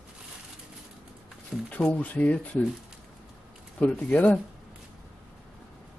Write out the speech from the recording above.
Some tools here to put it together.